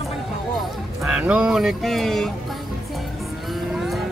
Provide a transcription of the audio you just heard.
Anu niki.